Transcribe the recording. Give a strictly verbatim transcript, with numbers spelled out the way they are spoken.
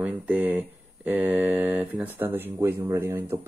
Eh, fino al settantacinquesimo praticamente ho